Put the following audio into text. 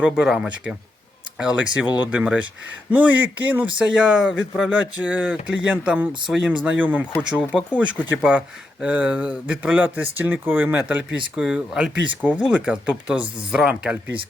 Робить рамочки. Олексій Володимирович. Ну і кинувся я відправляти клієнтам своїм знайомим, хочу упаковочку, типа відправляти стільниковий мед альпійського вулика, тобто з рамки альпійського.